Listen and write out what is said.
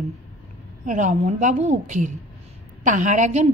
রমণবাবু উকিল, তাহার একজন।